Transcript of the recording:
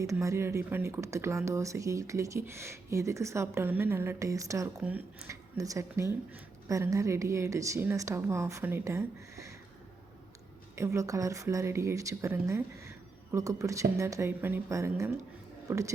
இது மாதிரி ரெடி பண்ணி கொடுத்துக்கலாம். தோசைக்கு, இட்லிக்கு, எதுக்கு சாப்பிட்டாலுமே நல்லா டேஸ்ட்டாக இருக்கும் இந்த சட்னி. பாருங்கள், ரெடி ஆகிடுச்சி. நான் ஸ்டவ் ஆஃப் பண்ணிட்டேன். எவ்வளோ கலர்ஃபுல்லாக ரெடி ஆகிடுச்சி பாருங்கள். உங்களுக்கு பிடிச்சிருந்தா ட்ரை பண்ணி பாருங்கள். பிடிச்சி.